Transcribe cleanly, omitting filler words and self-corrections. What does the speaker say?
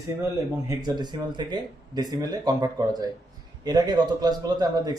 Decimal এবং hexadecimal থেকে ডেসিমেলে convert করা যায়। এর আগে গত ক্লাসগুলোতে আমরা দেখছি।